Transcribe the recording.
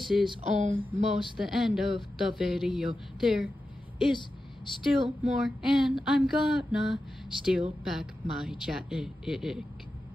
This is almost the end of the video. There is still more, and I'm gonna steal back my jack.